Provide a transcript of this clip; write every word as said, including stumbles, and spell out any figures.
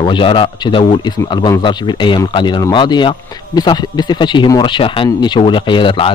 وجرى تداول اسم البنزرتي في الأيام القليلة الماضية بصفته مرشحا لتولي قيادة.